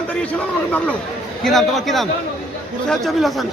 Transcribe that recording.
দাঁড়িয়েছিলাম, আমাকে মারলো। কি নাম তোমার? কি নাম? শেখ জামিল হাসান।